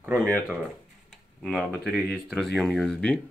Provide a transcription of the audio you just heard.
Кроме этого, на батарее есть разъем USB.